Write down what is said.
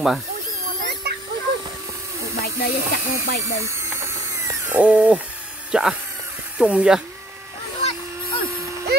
បាទ បែកដីចាក់មកបែកដី អូចាក់ជុំយ៉ា។